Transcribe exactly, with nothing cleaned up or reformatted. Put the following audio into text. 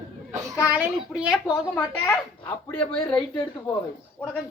நீ காலையில இப்படியே போக மாட்டேன். அப்படியே போய் ரைட் எடுத்து போவேன். உனக்கு.